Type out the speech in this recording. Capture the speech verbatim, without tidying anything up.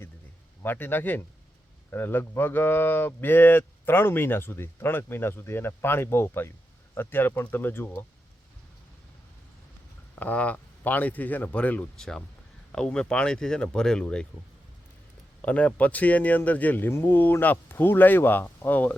દીધી. માટી નાખીને અને લગભગ બે ત્રણ મહિના સુધી, ત્રણેક મહિના સુધી એને પાણી બહુ પાયું. અત્યારે પણ તમે જુઓ, આ પાણીથી છે ને ભરેલું જ છે. આમ આવું મેં પાણીથી છે ને ભરેલું રાખ્યું. અને પછી એની અંદર જે લીંબુના ફૂલ આવ્યા.